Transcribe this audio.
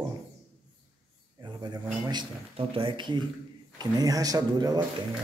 Ela vai demorar mais tempo. Tanto é que nem rachadura ela tem.